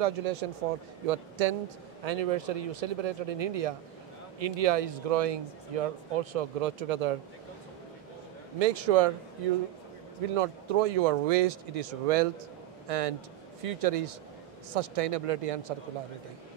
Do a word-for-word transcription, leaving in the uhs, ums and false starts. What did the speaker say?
Congratulations for your tenth anniversary you celebrated in India. India is growing, you are also grow together. Make sure you will not throw your waste, it is wealth, and future is sustainability and circularity.